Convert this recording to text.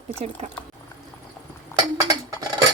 മൂപ്പിച്ചെടുക്കാം.